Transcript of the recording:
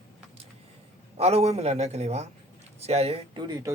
အားလုံးပဲမင်္ဂလာနက်ခင်းလေးပါ။ဆရာရဲ့ 2D.